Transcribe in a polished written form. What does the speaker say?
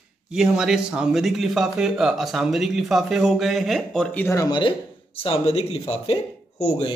ये हमारे सांवेदिक लिफाफे, असांवेदिक लिफाफे हो गए हैं और इधर हमारे सांवेदिक लिफाफे हो गए।